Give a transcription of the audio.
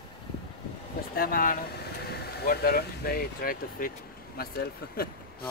First time I want to walk the Bay, try to fit myself.